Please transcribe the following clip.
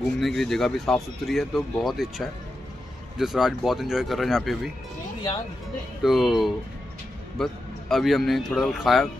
घूमने के लिए जगह भी साफ़ सुथरी है, तो बहुत ही अच्छा है। जसराज बहुत एंजॉय कर रहे हैं यहाँ पे अभी। तो बस अभी हमने थोड़ा सा खाया।